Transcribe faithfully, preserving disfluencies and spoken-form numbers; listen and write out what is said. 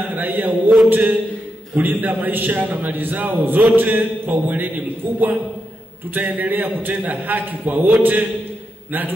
Raia wote, kulinda maisha na mali zao zote kwa uweledi mkubwa. Tutaendelea kutenda haki kwa wote na.